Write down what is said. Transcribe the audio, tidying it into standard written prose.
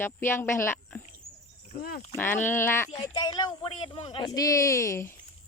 จับเวียงไปหั่นละ นั่นละ เสียใจแล้วบ่ได้เฮ็ดหม่อง พอดี